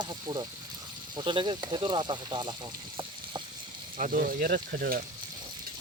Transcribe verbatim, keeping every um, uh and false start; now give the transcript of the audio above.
हा पुढं फोटो लगेच खेतूर राहता होता आला हो. आदो येरच खडळ.